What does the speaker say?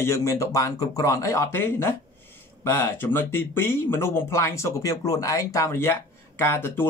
យើងមានទៅបានគ្រប់គ្រាន់អីអត់ទេណា។ បាទ ចំណុចទី2 មនុស្សបំផ្លាញសុខភាពខ្លួនឯងតាមរយៈការទទួល